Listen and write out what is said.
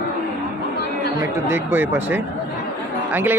আমি একটু দেখবো এই পাশে। আঙ্কেল।